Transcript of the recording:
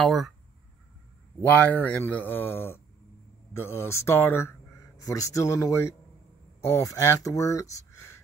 Power wire and the starter for the Stilinoid off afterwards.